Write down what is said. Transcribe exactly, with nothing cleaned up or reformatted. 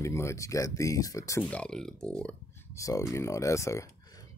Pretty much got these for two dollars a board. So, you know, that's a